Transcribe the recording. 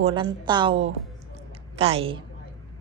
ถั่วลันเตา ไก่